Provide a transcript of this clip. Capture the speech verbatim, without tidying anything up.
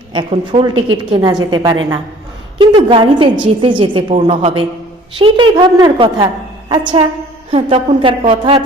এখন ফুল টিকিট কেনা যেতে পারে না, কিন্তু গাড়িতে যেতে যেতে পূর্ণ হবে, সেইটাই ভাবনার কথা। আচ্ছা, তখনকার কথা।